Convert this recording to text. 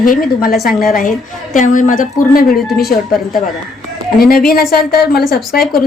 हे मी तुम्हाला सांगणार आहे. त्यामुळे माझा पूर्ण व्हिडिओ तुम्ही शेवटपर्यंत बघा आणि नवीन असाल तर मला सबस्क्राईब करून.